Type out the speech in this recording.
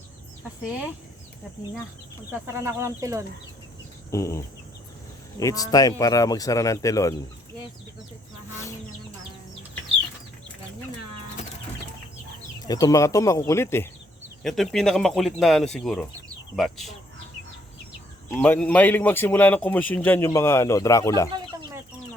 Kasi, gabi na. Magsasara na ako ng tilon. It's time para magsara ng telon. Yes, because it's mahangin na naman. Alam niyo na. Itong mga to makukulit eh. Ito yung pinakamakulit na ano siguro, batch. Mahilig magsimula ng komosyon dyan yung mga ano, Dracula. Tanggal itong metong.